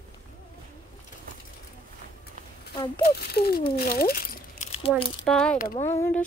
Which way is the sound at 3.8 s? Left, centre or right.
Left.